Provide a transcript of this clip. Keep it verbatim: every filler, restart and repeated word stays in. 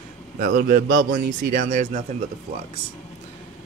That little bit of bubbling you see down there is nothing but the flux.